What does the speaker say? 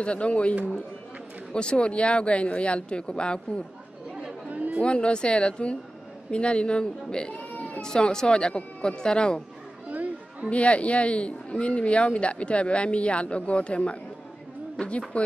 Ɗon o immi, o sooɗi yaa gayni, o yaltoy ko ɓaawo kuur. Won ɗon seeɗa tun, mi nani noon ɓe sooƴa ko tarawo. Mi yahi, min mi yaw mi ɗaɓɓitoya ɓe, ɓay mi yiyaali ɗo gooto e maɓɓe. Mi jippoyi.